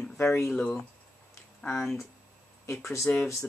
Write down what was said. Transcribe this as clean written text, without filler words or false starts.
Very low, and it preserves the